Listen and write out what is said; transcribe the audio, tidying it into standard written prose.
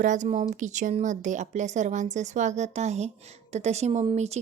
राज Maugham किचनमध्ये आपल्या सर्वांचं स्वागत आहे. तर तशी मम्मीची.